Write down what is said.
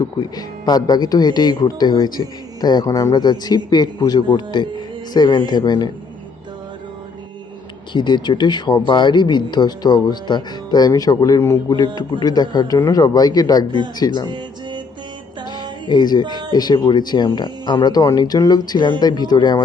টুকুই, বাদ বাকি তো হেঁটেই ঘুরতে হয়েছে। তাই এখন আমরা যাচ্ছি পেট পুজো করতে সেভেন্থ হেভেনে। খিদের চোটে সবারই বিধ্বস্ত অবস্থা, তাই আমি সকলের মুখগুলো একটু একটু দেখার জন্য সবাইকে ডাক দিচ্ছিলাম। এই যে এসে পড়েছি আমরা। আমরা তো অনেকজন লোক ছিলাম, তাই ভিতরে।